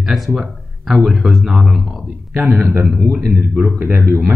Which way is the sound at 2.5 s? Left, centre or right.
Right.